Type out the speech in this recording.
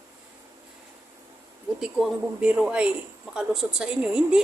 Buti ko ang bumbero ay makalusot sa inyo. Hindi.